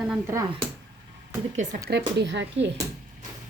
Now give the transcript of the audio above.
ನಂತರ ಇದಕ್ಕೆ ಸಕ್ಕರೆ ಪುಡಿ ಹಾಕಿ.